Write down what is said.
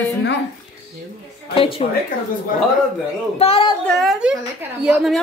Não? Ketchup. Para a Dani. E eu na minha.